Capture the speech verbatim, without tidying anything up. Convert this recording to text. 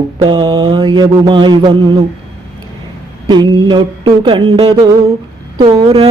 കുപ്പായവുമായി വന്നു. പിന്നൊട്ടു കണ്ടതോ തോര.